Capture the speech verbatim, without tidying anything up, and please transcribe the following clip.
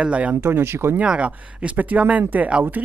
E Antonio Cicognara, rispettivamente autrice.